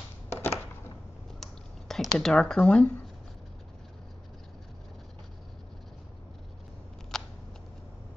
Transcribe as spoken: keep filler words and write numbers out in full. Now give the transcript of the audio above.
Take the darker one.